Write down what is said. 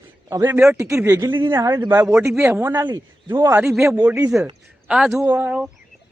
હવે બે ટિકિટ ભેગી લીધી ને હારે બોડી બે હમો ના લી. જુઓ, હારી બે બોડી છે. આ જુઓ.